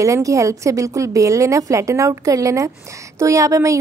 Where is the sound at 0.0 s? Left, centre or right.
Right.